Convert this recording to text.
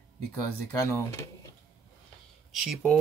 Because they're kind of cheapo.